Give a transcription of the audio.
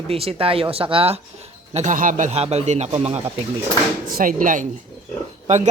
Busy tayo, saka naghahabal-habal din ako, mga kapigmate. Sideline. Pag